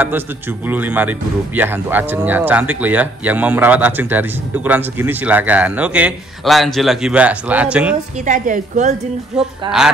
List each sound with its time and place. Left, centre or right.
0.7 s speech: centre
8.3 s a woman's voice: right
9.7 s speech: centre